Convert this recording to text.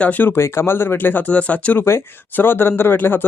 400 रुपये, कमाल दर भेटले 7700 रुपये, सर्वात दर भेटले सात.